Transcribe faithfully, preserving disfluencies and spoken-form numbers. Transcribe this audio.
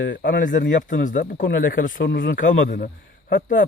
Analizlerini yaptığınızda bu konuyla alakalı sorununuzun kalmadığını, hatta